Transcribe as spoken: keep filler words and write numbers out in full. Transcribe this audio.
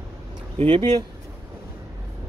ये भी है।